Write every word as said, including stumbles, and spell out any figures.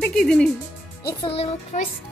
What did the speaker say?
এটা কি জিনিস? It's a little crystal.